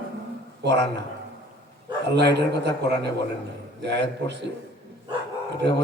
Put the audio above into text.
করা না। আল্লাহ এটার কথা কোরআনে বলেন নাই, যে আয়াত পড়ছি এটার।